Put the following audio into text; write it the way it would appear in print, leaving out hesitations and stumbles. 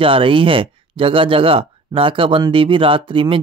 जा रही है। जगह जगह नाकाबंदी भी रात्रि में।